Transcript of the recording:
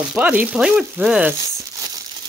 Buddy, play with this.